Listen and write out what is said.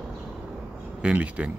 Ähnlich denken.